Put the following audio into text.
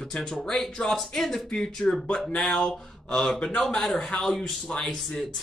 Potential rate drops in the future, but no matter how you slice it,